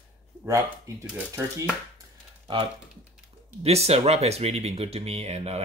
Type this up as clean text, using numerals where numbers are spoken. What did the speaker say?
Rub into the turkey. This rub has really been good to me, and